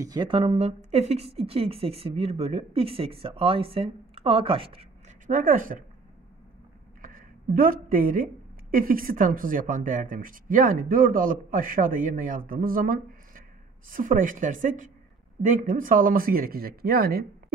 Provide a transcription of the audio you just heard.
2'ye tanımlı. Fx 2x eksi 1 bölü x eksi a ise a kaçtır? Şimdi arkadaşlar 4 değeri fx'i tanımsız yapan değer demiştik. Yani 4'ü alıp aşağıda yerine yazdığımız zaman 0'a eşitlersek denklemi sağlaması gerekecek. Yani